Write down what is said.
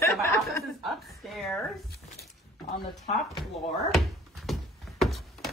So my office is upstairs on the top floor.